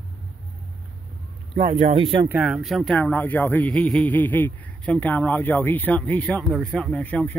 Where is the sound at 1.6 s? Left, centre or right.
Right.